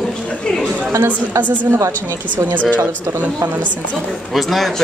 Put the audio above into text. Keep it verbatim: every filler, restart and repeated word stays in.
А, на, а за звинувачення, які сьогодні звучали в сторону пана Насинця? Ви знаєте,